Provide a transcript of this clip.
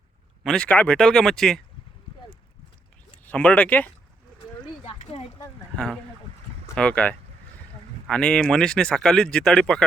मनीष, काय भेटेल का मच्छी? 100%? एवढी जास्त भेटणार नाही. हां. हो काय? आणि मनीषने सकाळीच जिताडी पकड.